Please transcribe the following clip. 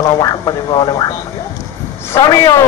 محمد وآل محمد۔ سمع۔